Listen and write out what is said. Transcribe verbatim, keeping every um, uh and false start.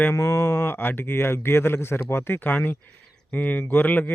ఏమో వాటికి గేదెలకి సరిపోతాయి, కానీ ఈ గొర్రెలకి.